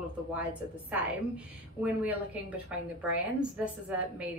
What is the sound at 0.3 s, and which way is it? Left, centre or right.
A woman's voice, centre.